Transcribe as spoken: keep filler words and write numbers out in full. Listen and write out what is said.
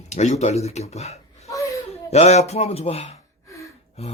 아, 이것도 알려드릴게요, 오빠. 야야, 풍 한번 줘봐.